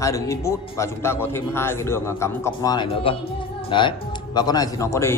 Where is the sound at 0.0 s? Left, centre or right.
Centre.